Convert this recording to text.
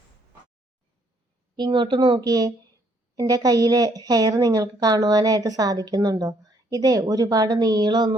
ഇങ്ങോട്ട് നോക്കിയേ, എന്റെ കയ്യിലെ ഹെയർ നിങ്ങൾക്ക് കാണുവാനായിട്ട് സാധിക്കുന്നുണ്ടോ? ഇതേ ഒരുപാട് നീളമൊന്നും.